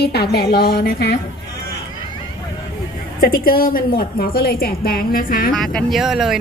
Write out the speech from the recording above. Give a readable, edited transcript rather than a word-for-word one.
ตากแดดรอนะคะ สติกเกอร์มันหมดหมอก็เลยแจกแบงค์นะคะ มากันเยอะเลย